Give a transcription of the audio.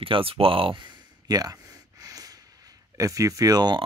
Because, well, yeah. If you feel